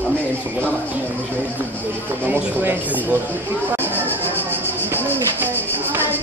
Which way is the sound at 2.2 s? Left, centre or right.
Right.